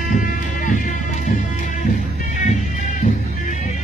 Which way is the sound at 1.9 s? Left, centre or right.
Left.